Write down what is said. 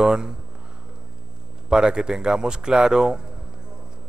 Para que tengamos claro.